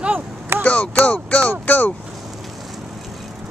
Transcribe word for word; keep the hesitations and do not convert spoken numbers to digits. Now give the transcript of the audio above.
Go, go, Go, go, go, go.